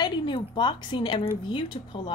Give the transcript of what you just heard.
Exciting new boxing and review to pull